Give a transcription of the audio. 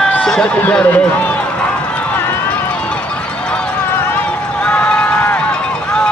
Second down and 8.